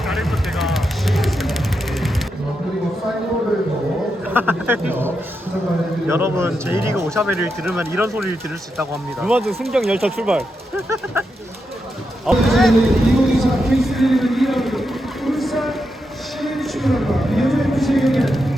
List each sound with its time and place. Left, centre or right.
0.0 s vehicle: centre
4.4 s speech: centre
6.1 s speech: centre
9.2 s speech: centre
10.8 s speech: centre
12.2 s a sound: centre